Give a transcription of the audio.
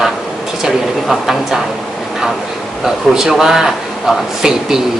ที่จะเรียนและมีความตั้งใจนะครับครูเชื่อว่า4 ปี